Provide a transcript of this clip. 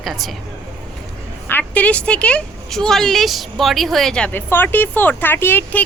আছে 38 থেকে 44 বডি হয়ে যাবে, 44, 38 থেকে।